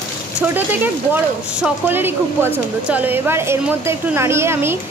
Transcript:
ছোট থেকে বড় সকলেরই খুব পছন্দ। চলো এবার এর মধ্যে একটু নাড়িয়ে আমি।